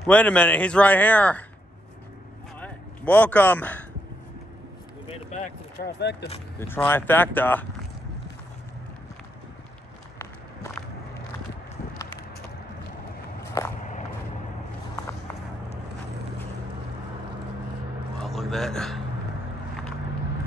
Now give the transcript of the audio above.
Wait a minute, he's right here. All right. Welcome. We made it back to the trifecta. The trifecta. Wow, look at that.